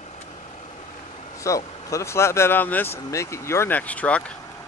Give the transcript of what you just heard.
So, put a flatbed on this and make it your next truck.